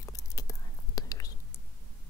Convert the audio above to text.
Belki daha rahat uyursun.